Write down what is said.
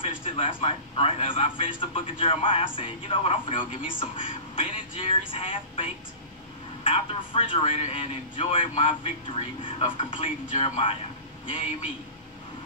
Finished it last night, right? As I finished the book of Jeremiah, I said, you know what? I'm gonna go get me some Ben & Jerry's half-baked out the refrigerator and enjoy my victory of completing Jeremiah. Yay me.